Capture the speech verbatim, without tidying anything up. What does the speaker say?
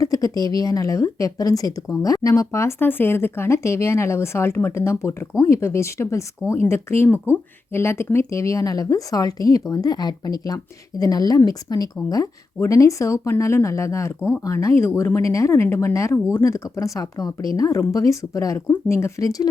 காரத்துக்கு தேவையான அளவு பெப்பரும் சேர்த்துக்கோங்க. நம்ம பாஸ்தா செய்கிறதுக்கான தேவையான அளவு சால்ட் மட்டும்தான் போட்டிருக்கோம். இப்போ வெஜிடபிள்ஸ்க்கும் இந்த க்ரீமுக்கும் எல்லாத்துக்குமே தேவையான அளவு சால்ட்டையும் இப்போ வந்து ஆட் பண்ணிக்கலாம். இது நல்லா மிக்ஸ் பண்ணிக்கோங்க. உடனே சர்வ் பண்ணாலும் நல்லா தான் இருக்கும். ஆனால் இது ஒரு மணி நேரம் ரெண்டு மணி நேரம் ஊறினதுக்கப்புறம் சாப்பிட்டோம் அப்படின்னா ரொம்பவே சூப்பராக இருக்கும். நீங்கள் ஃப்ரிட்ஜில்.